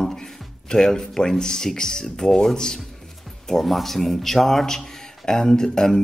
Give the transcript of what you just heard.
12.6 volts for maximum charge and a